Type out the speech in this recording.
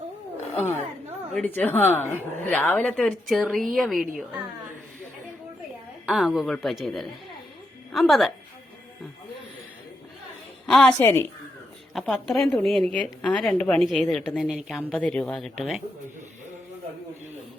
ആ, പിടിച്ചോ. ആ, രാവിലത്തെ ഒരു ചെറിയ വീഡിയോ. ആ, ഗൂഗിൾ പേ ചെയ്തേ. 50. ആ ശരി. അപ്പോൾ അത്രയും തുണി എനിക്ക് ആ രണ്ട് പണി ചെയ്ത് കിട്ടുന്നതിന് എനിക്ക് 50 രൂപ കിട്ടുവേ.